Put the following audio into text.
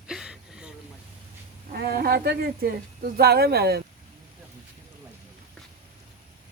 হ্যাঁ, হাতে গেছে তো যাবে ম্যাডাম।